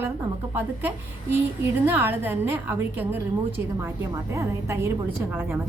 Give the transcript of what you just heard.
നമുക്ക് പതുക്കെ ഈ ഇടുന്ന ആൾ തന്നെ അവർക്കങ്ങ് റിമൂവ് ചെയ്ത് മാറ്റിയാൽ മാത്രമേ, അതായത് തയ്യൽ പൊളിച്ച് കളഞ്ഞാൽ മതി.